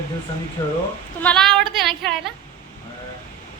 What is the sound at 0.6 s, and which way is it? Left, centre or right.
Speech, centre.